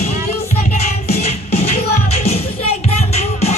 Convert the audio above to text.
You sucker MC, you are please to shake that move.